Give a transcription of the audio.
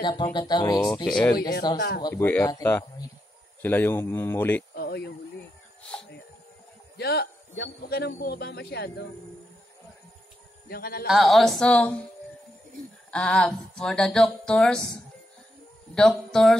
The purgatory, especially Oo, si Ed. the souls who have Si Boy Erta. forgotten already. Sila yung huli. Oo, yung huli. Ayan. Jo, diyan po ka nang bumaba masyado. Diyan ka na lang. Also, for the doctors.